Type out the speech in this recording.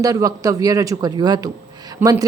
વક્તવ્ય રજૂ કર્યું હતું. મંત્રી.